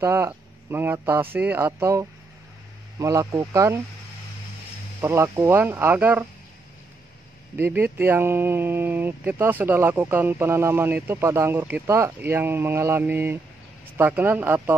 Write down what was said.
Kita mengatasi atau melakukan perlakuan agar bibit yang kita sudah lakukan penanaman itu pada anggur kita yang mengalami stagnan atau